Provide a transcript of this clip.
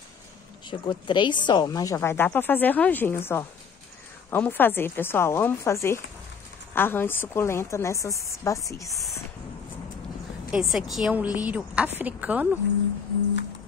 Chegou 3 só, mas já vai dar pra fazer arranjinhos, ó. Vamos fazer, pessoal, vamos fazer arranjo suculenta nessas bacias. Esse aqui é um lírio africano.